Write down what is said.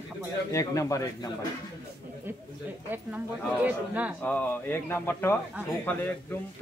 এক নাম্বাৰ, এক নাম্বাৰ। এক নম্বৰ এইটো না? অ, এক নাম্বাৰটো চৌফালে একদম।